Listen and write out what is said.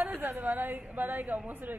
ルさんの笑いが面白い。